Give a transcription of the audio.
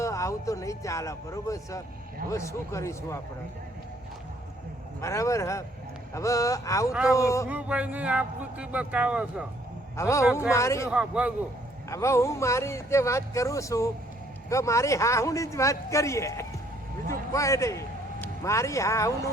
આવું તો નહીં ચાલે, બરોબર છે? હવે શું કરીશું આપણે? બરાબર? હા, હવે આવું તો વિષ્ણુભાઈની આકૃતિ બતાવે છે. હવે હું મારી રીતે વાત કરું છું કે મારી હાહુની જ વાત કરીએ, બીજું કોઈ નહીં. મારી હાહુનું.